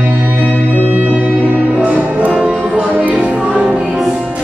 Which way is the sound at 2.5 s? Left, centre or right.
Centre.